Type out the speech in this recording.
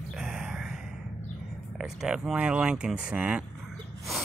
There's definitely a Lincoln cent.